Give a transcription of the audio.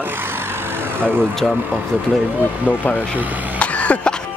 I will jump off the plane with no parachute.